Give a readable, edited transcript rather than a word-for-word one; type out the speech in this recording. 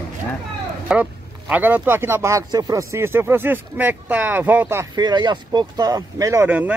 Né? Agora eu tô aqui na barraca do seu Francisco. Seu Francisco, como é que tá a volta à feira aí? Aos poucos tá melhorando, né?